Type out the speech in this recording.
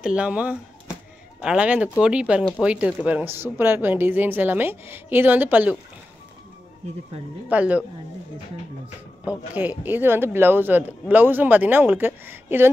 இல்லாமல் அழகாக இந்த கொடி பாருங்கள் போயிட்டு இருக்கு பாருங்கள், சூப்பராக இருக்கு பாருங்க டிசைன்ஸ் எல்லாமே. இது வந்து பல்லு. இது பல்லு. பல்லு. And this one blouse. Okay, இது வந்து ப்ளவுஸ் வருது. ப்ளவுஸும் பார்த்தீங்கன்னா உங்களுக்கு இது வந்து.